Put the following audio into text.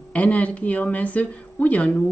Energiamező ugyanúgy.